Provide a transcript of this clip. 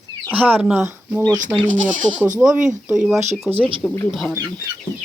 Гарна молочна лінія по козлові, то і ваші козички будуть гарні.